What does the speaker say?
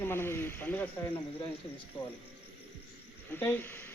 మనం ఈ పండుగ సాయన్న ముదిరాజ్ నుంచి తీసుకోవాలి. అంటే.